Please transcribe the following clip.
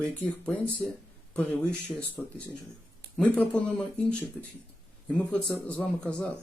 У яких пенсія перевищує 100 тисяч гривень. Ми пропонуємо інший підхід, і ми про це з вами казали.